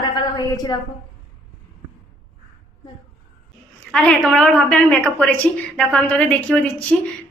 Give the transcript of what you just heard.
কাদা কাদা হয়ে গেছি দেখো। আর হ্যাঁ, তোমরা আবার ভাববে আমি মেকআপ করেছি, দেখো আমি তোমাদের দেখিয়েও দিচ্ছি।